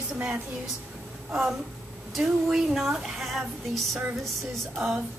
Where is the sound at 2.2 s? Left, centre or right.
Centre.